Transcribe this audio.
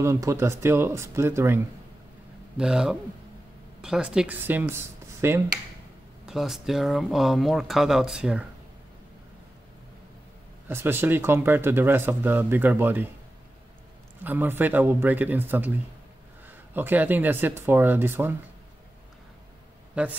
Couldn't put a steel split ring. The plastic seems thin, plus there are more cutouts here, especially compared to the rest of the bigger body. I'm afraid I will break it instantly. Okay, I think that's it for this one. Let's